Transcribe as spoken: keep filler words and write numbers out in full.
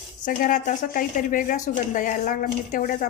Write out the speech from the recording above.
असं घरात असं काहीतरी वेगळा सुगंध यायला लागला, म्हणजे तेवढ्याच.